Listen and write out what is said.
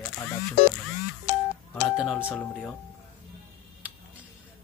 Adoption பண்ணுங்கள். அவ்வளோதான் சொல்ல முடியும்.